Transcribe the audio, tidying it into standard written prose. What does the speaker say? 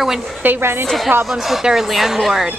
When they ran into problems with their landlord.